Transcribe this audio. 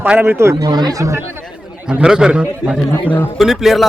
पाहायला मिळतोय. खरोखर. माझे मित्र. दोन्ही प्लेअरला.